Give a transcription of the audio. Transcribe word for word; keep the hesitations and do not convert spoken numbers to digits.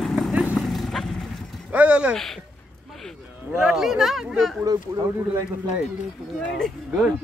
काय झालं? रडली ना? पुढे पुढे पुढे. How did you like the flight? Good.